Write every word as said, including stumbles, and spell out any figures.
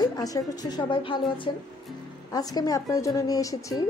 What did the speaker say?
আশা করছি সবাই ভালো আছেন। আজকে আমি আপনাদের জন্য নিয়ে এসেছি।